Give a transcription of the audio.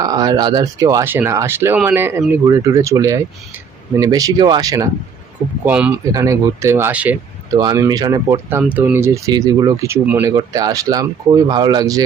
আর others কেউ আসে না, আসলেও মানে এমনি ঘুরে টুরে চলে যায়, মানে বেশি কেউ আসে না, খুব কম এখানে ঘুরতে আসে। তো আমি মিশনে পড়তাম, তো নিজের স্মৃতিগুলো কিছু মনে করতে আসলাম, খুবই ভালো লাগছে।